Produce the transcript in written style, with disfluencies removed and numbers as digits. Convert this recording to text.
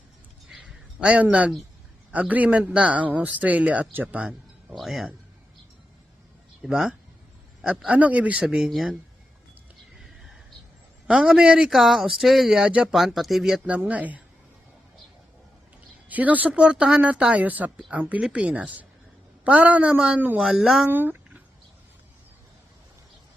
Ngayon, nag-agreement na ang Australia at Japan. O, ayan. Diba? At anong ibig sabihin yan? Ang Amerika, Australia, Japan, pati Vietnam nga eh. Sinusuportahan na tayo sa ang Pilipinas para naman walang